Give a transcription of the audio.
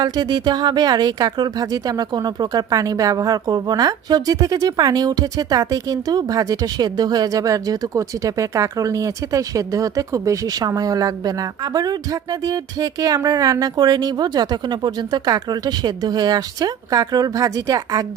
পাল্টে দিতে হবে। আর এই কাঁকরোল ভাজিতে আমরা কোনো প্রকার পানি ব্যবহার করব না। সবজি থেকে যে পানি উঠেছে তাতে কিন্তু ভাজিটা সেদ্ধ হয়ে যাবে। আর যেহেতু কচি টাইপের কাঁকরোল নিয়েছি তাই সেদ্ধ হতে খুব বেশি সময়ও লাগবে না। আবারও ঢাকনা দিয়ে ঢেকে আমরা রান্না করে নিব যতক্ষণ পর্যন্ত কাঁকরোলটা সেদ্ধ হয়ে আসছে। কাঁকরোল ভাজিটা একদম